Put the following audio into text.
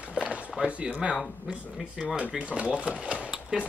Spicy amount makes me want to drink some water. Here's